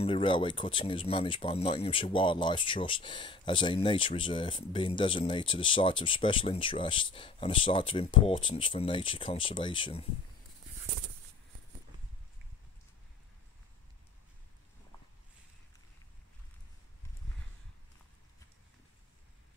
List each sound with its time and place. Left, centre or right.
0.0 s speech: centre